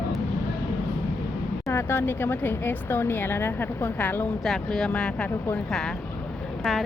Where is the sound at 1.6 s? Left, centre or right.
Left.